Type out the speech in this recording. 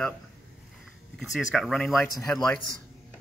Up. You can see it's got running lights and headlights.